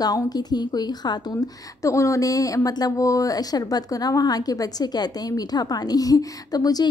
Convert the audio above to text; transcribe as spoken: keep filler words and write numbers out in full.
गाँव की थी कोई ख़ातून, तो उन्होंने मतलब वो शरबत को ना वहाँ के बच्चे कहते हैं मीठा पानी। तो मुझे।